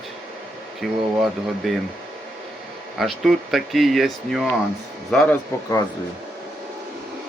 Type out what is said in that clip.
кВт годин. Аж тут такий є нюанс. Зараз показую.